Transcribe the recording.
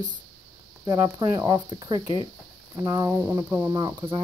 That I printed off the Cricut, and I don't want to pull them out because I